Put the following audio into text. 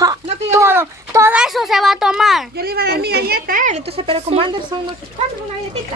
Todo eso se va a tomar. Yo le iba a dar mi galleta a él, entonces, pero como Anderson no se come una galletita.